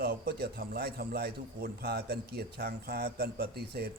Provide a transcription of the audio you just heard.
เราก็จะทำร้ายทุกคนพากันเกลียดชังพากันปฏิเสธ